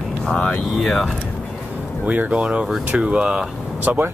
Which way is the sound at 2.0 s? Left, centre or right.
Right.